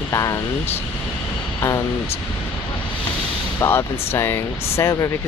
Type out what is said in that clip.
Banned, but I've been staying sober because